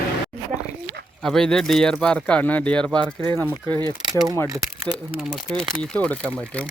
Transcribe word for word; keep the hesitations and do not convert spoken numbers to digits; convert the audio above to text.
അപ്പോൾ ഇത് ഡിയർ പാർക്കാണ്. ഡിയർ പാർക്കിൽ നമുക്ക് ഏറ്റവും അടുത്ത് നമുക്ക് തീറ്റ കൊടുക്കാൻ പറ്റും.